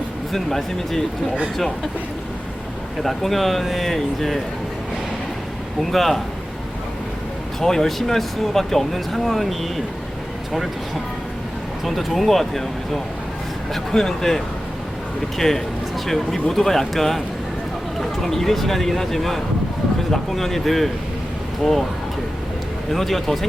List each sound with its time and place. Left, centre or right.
0.3 s speech: centre
3.0 s speech: centre
5.9 s speech: centre
7.6 s speech: centre
11.9 s speech: centre
22.9 s speech: centre